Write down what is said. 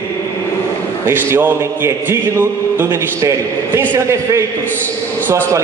Este homem que é digno do ministério. Tem seus defeitos, suas qualidades.